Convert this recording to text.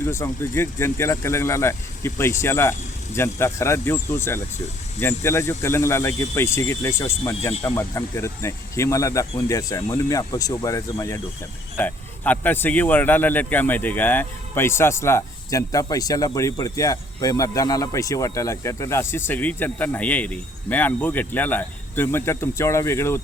सांगतो, जे जनतेला कलंक लागला आहे की पैशाला जनता खरा देव तोच आहे लक्ष. जनतेला जो कलंक लागला की पैसे घेतल्याशिवाय जनता मतदान करत नाही, हे मला दाखवून द्यायचं आहे. म्हणून मी अपक्ष उभारायचं माझ्या डोक्यात आहे. आता सगळी वरडायला लागल्यात, काय माहिती आहे काय, पैसा असला जनता पैशाला बळी पडत्या, मतदानाला पैसे वाटायला लागतात. तर अशी सगळी जनता नाही आहे रे. मी अनुभव घेतलेला आहे. तुम्ही म्हणता तुमच्या एवढा वेगळं होतं.